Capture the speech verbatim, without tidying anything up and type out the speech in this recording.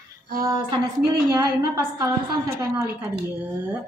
Eh, sanes milih nya, ini pas kaleresan teteh ngalih ka dieu.